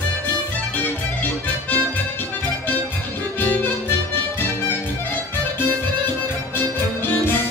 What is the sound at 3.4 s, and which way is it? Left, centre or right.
Music, left.